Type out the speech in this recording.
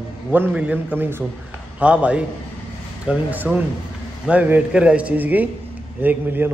1 million coming soon. हाँ भाई, coming soon. मैं वेट कर रहा इस चीज़ की, 1 मिलियन।